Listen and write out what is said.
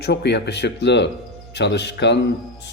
Çok yakışıklı, çalışkan.